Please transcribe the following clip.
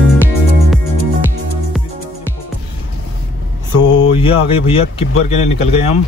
सो ये आ गई भैया किब्बर के लिए निकल गए हम।